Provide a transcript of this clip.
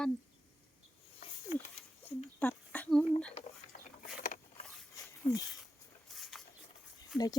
จะมาตัดองุ่น นี่ เดี๋ยวจะ